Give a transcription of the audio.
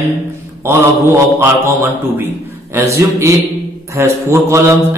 All of row of are common to B. Assume A has 4 columns.